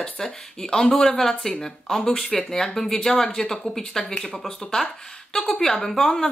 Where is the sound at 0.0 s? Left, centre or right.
Centre.